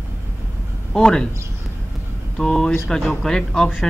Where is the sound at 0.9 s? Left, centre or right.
Centre.